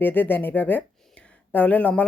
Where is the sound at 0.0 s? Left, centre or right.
Left.